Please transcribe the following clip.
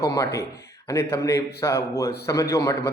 માટે અને તમને સમજવા માટે.